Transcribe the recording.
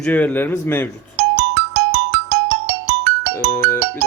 Mücevherlerimiz mevcut. Bir